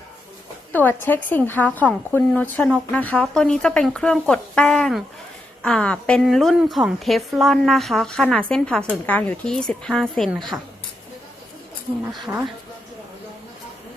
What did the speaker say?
ตรวจเช็คสินค้าของคุณนุชนกนะคะ ตัวนี้จะเป็นเครื่องกดแป้ง เป็นรุ่นของเทฟลอนนะคะ ขนาดเส้นผ่าศูนย์กลางอยู่ที่ 25 เซนค่ะ นี่นะคะ